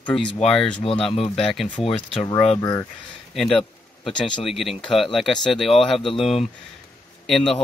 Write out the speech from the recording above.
These wires will not move back and forth to rub or end up potentially getting cut. Like I said, they all have the loom in the